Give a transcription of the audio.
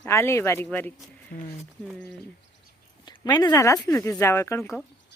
आले बारीक बारीक. महिना झालाच ना ते जावळ काढून का?